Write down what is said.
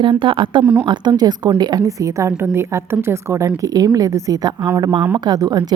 మీరంతా అత్తమ్మను అర్థం చేసుకోండి అని సీత అంటుంది. అర్థం చేసుకోవడానికి ఏం లేదు సీత, ఆవిడ మా అమ్మ కాదు అని.